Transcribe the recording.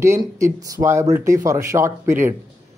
Its viability for a short period.